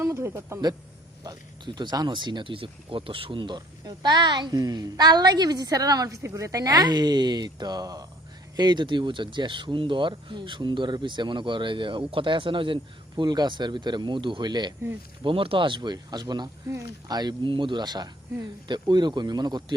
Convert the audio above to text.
মধ্যে হয়ে পারতাম না। ধ্যাৎ, বাল, তুই তো জানোসই না তুই যে কত সুন্দর। ও তাই? হুম। তার লাগে বেশি স্যার আমার পিছে ঘুরে, তাই না? এই তো তুই বুঝছ যে সুন্দর, সুন্দরের পিছে মনে কর এই যে ও কথায় আছে না, ওই যে ফুল গাছের ভিতরে মধু হইলে বোমর তো আসবোই, আসবো না? আর এই মধুর আশা তো ওই রকমই মনে কর তুই।